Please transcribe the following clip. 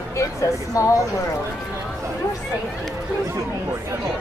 It's a small world. For your safety, please remain seated.